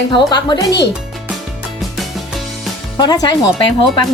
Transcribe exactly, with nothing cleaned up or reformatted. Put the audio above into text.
ง power plug มาด้วยนี่ เพราะถ้าใช้หัวแปรง power plug.